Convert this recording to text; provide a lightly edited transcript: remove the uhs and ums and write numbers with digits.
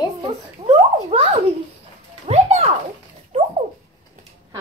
No, Riley. Right now. No.